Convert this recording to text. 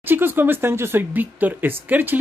Chicos, ¿cómo están? Yo soy Víctor Skerchly.